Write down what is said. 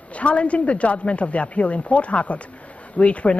Challenging the judgment of the appeal in Port Harcourt, which